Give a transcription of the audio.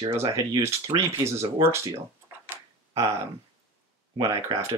I had used 3 pieces of Orc Steel when I crafted.